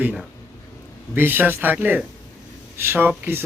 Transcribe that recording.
না। বিশ্বাস থাকলে সব কিছু।